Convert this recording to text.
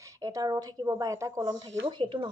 এটা ৰ' থাকিব বা এটা কলম থাকিব, সেইটো নহয়।